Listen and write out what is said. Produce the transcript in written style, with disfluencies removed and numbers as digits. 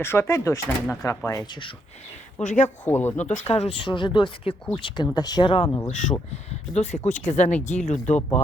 Що, опять дощ накрапає, чи що? Боже, як холодно. То ж кажуть, що жидовські кучки, ну та ще рано, ви що? Жидовські кучки за неділю до.